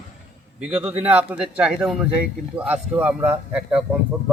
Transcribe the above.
বিগত দিনে আপনাদের চাহিদা অনুযায়ী কিন্তু আজকেও আমরা একটা কমফোর্ট।